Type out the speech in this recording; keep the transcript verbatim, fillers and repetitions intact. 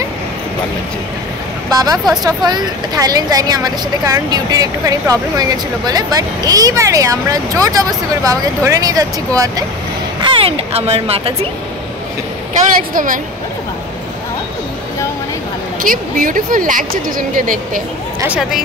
ভালো লাগছে। বাবা first of all Thailand যায়নি আমাদের সাথে, কারণ ডিউটির একটুখানি প্রবলেম হয়ে গেছিলো বলে। বাট এইবারে আমরা জোর জবরদস্তি করে বাবাকে ধরে নিয়ে যাচ্ছি গোয়াতে। অ্যান্ড আমার মাতাজি, কেমন লাগছে তোমার? কি বিউটিফুল লাগছে দুজনকে দেখতে। আর সাথে।